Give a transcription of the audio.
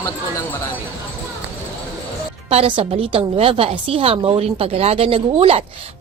Po ng marami. Para sa Balitang Nueva Ecija, Maureen Pagaragan nag-uulat.